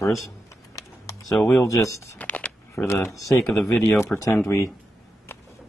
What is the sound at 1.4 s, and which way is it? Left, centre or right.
Speech, left.